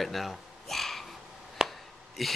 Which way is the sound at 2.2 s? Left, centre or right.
Centre.